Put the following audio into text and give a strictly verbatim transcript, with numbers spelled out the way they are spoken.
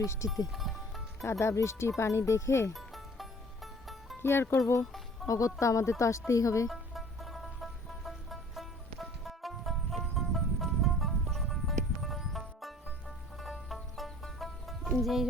বৃষ্টিতে কাদা বৃষ্টি পানি দেখে কি আর করব, অগত্যা আমাদের তো আসতেই হবে। যে।